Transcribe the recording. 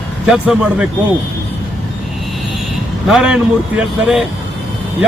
ಕೆಲಸ ಮಾಡಬೇಕು. ನಾರಾಯಣ ಮೂರ್ತಿ ಹೇಳ್ತಾರೆ.